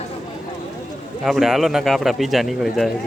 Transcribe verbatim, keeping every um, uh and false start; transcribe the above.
આપણે હાલો, નકા આપણા પીઝા નીકળી જાય.